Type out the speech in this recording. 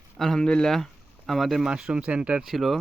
আলহামদুলিল্লাহ, আমাদের mushroom centre ছিল।